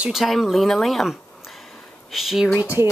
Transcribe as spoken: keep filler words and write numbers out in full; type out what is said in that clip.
Time, Lena Lamb. She retails.